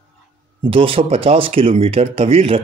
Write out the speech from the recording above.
250 kilometre तवील।